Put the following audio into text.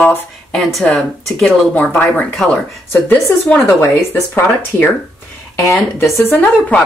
Off and to get a little more vibrant color. So this is one of the ways, this product here, and this is another product.